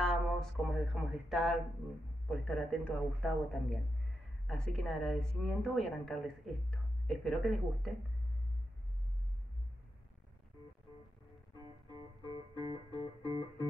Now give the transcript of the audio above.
Cómo dejamos de estar, por estar atento a Gustavo también. Así que en agradecimiento voy a cantarles esto. Espero que les guste.